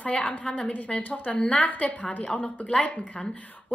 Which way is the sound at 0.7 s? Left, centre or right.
Left.